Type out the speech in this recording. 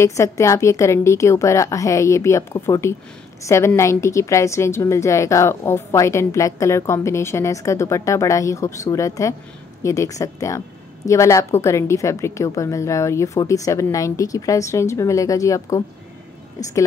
देख सकते हैं आप, ये करंडी के ऊपर है, ये भी आपको 4790 की प्राइस रेंज में मिल जाएगा। Off white and black colour combination है। इसका दुपट्टा बड़ा ही खूबसूरत है, ये देख सकते हैं आप। ये वाला आपको करंडी फैब्रिक के ऊपर मिल रहा है और ये 4790 की प्राइस रेंज में मिलेगा जी आपको। इसके।